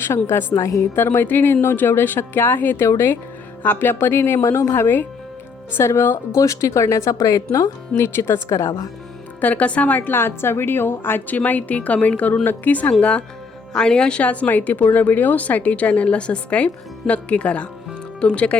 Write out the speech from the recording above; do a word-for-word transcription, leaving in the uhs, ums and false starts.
शंकाच नाही. तर मैत्रिणींनो, जेवढे शक्य आहे तेवढे आपल्या परीने मनोभावे सर्व गोष्टी करण्याचा प्रयत्न निश्चितच करावा. तर कसा वाटला आजचा व्हिडिओ, आजची माहिती कमेंट करून नक्की सांगा आणि अशाच माहितीपूर्ण व्हिडिओसाठी चॅनलला सबस्क्राईब नक्की करा. तुमचे काही.